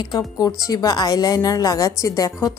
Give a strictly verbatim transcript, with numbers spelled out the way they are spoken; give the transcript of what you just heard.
Makeup করছি বা eyeliner লাগাচ্ছি দেখো।